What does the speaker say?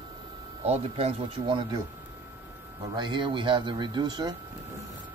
All depends what you want to do. But right here we have the reducer.